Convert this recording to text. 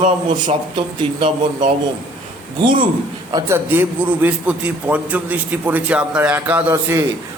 নম্বর সপ্তম, 3 নম্বর নবম। গুরু অর্থাৎ দেবগুরু বৃহস্পতির পঞ্চম দৃষ্টি পড়েছে আপনার একাদশে।